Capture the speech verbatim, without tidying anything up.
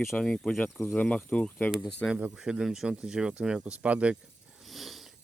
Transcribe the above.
Szalnik po dziadku z Wehrmachtu, którego dostałem w roku siedemdziesiątym dziewiątym jako spadek.